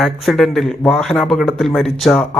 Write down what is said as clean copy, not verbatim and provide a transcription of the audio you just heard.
ആക്സിഡന്റിൽ വാഹനാപകടത്തിൽ മരിച്ച.